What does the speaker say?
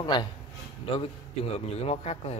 Này, đối với trường hợp nhiều cái móc khác này.